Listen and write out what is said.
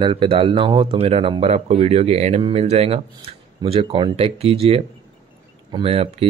पे डालना हो तो मेरा नंबर आपको वीडियो के एंड में मिल जाएगा, मुझे कांटेक्ट कीजिए, मैं आपकी।